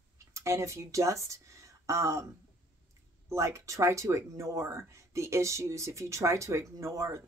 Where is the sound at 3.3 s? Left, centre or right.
Right.